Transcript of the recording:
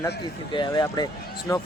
નક્કી થયું કે હવે આપણે સ્નો.